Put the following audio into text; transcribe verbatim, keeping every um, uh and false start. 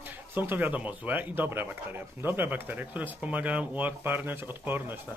Są to, wiadomo, złe i dobre bakterie. Dobre bakterie, które wspomagają uodparniać odporność.